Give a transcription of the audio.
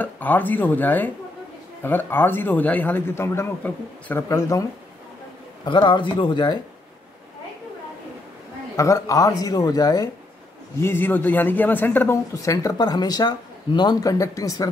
Are zero हो जाए, अगर आर जीरो हो जाए, यहाँ लिख देता हूँ बेटा मैं, ऊपर को सरप कर देता हूँ मैं। अगर आर जीरो हो जाए, अगर आर जीरो हो जाए, ये जीरो, तो यानी कि मैं सेंटर पर हूँ, तो सेंटर पर हमेशा non conducting sphere.